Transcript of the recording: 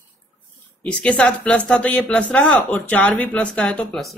इसके साथ प्लस था तो ये प्लस रहा और 4 भी प्लस का है तो प्लस।